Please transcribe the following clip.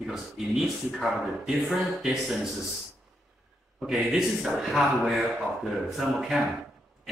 Because it needs to cover the different distances. Okay, this is the hardware of the Thermocam.